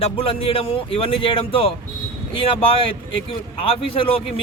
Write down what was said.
డబ్బులు అందియడము ఇవన్నీ చేయడంతో ఈయన బాగా ఎక్కువ ఆఫీసులోకి.